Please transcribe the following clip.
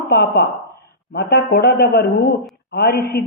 ಪಾಪ. ಮತ ಕೊಡದವರು ಆರಿಸಿದ.